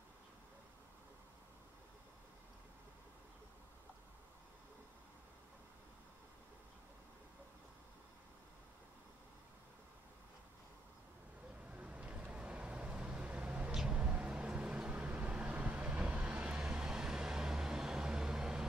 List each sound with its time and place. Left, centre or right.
11.7 s vehicle: right